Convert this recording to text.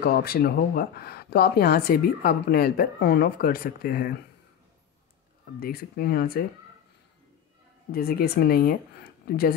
का ऑप्शन होगा, तो आप यहाँ से भी आप अपने helper on off कर सकते हैं। आप देख सकते हैं यहाँ से, जैसे कि इसमें नहीं है तो जैसे।